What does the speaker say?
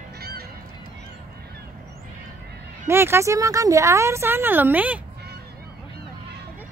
Me, kasih makan di air sana loh, Me.